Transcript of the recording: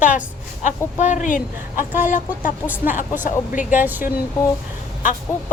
Ako pa rin. Akala ko tapos na ako sa obligasyon ko. Ako.